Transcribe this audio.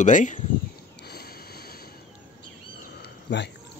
Tudo bem? Vai.